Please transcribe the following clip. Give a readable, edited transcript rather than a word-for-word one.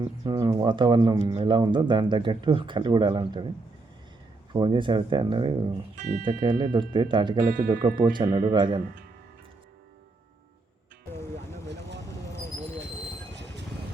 వాతావరణం ఎలా ఉందో దానికి తగ్గట్టు కళ్ళు కూడా అలా ఉంటుంది. ఫోన్ చేసి అడిగితే అన్నాడు, ఈతకాయలే దొరుకుతాయి, తాటికాయలు అయితే దొరకకపోవచ్చు అన్నాడు రాజన్న.